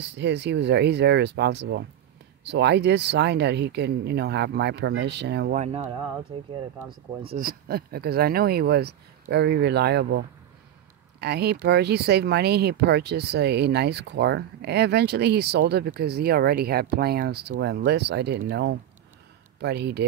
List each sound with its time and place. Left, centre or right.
0.0 s speech: right
5.6 s speech: right
7.2 s speech: right